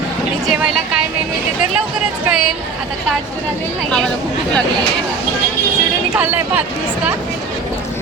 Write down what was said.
आणि जेवायला काय मेनू येते तर लवकरच कळेल. आता ताट तर आलेलं नाही. आम्हाला खूप भूक लागली आहे. चिडून खाल्लाय भात नुसता.